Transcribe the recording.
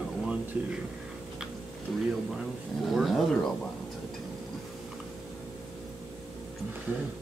1, 2, 3 albino, 4. And another albino titanium. Okay.